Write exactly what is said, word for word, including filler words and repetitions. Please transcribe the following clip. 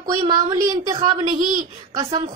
कोई मामूली इंतखाब नहीं। कसम।